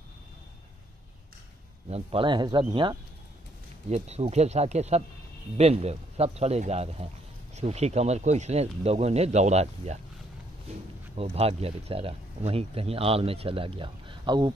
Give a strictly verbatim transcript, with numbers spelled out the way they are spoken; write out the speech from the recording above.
जब पड़े हैं सब यहाँ, ये सूखे साखे सब बिन दो, सब सड़े जा रहे हैं। सूखी कमर को इसने लोगों ने दौड़ा दिया, वो भाग गया बेचारा, वहीं कहीं आड़ में चला गया हो। और।